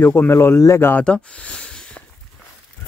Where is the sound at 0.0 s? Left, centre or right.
Left.